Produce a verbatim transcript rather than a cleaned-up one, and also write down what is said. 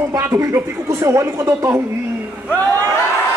Arrombado, eu fico com seu olho quando eu torro um.